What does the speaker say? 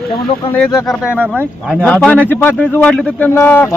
त्यामुळे लोकांना ये जा करता येणार नाही. आणि जर पाण्याची पातळी जर वाढली तर त्यांना.